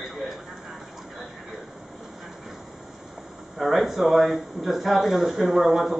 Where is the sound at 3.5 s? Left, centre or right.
Centre.